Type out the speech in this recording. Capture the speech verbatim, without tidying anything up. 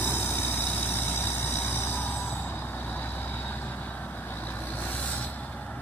(no speech)